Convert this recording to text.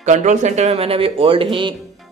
Control centre में मैंने अभी ओल्ड ही।